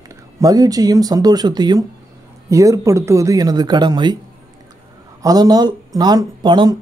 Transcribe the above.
மகிழ்ச்சியும் சந்தோஷத்தையும் ஏற்படுத்துவது எனது கடமை. அதனால் நான் பணம்.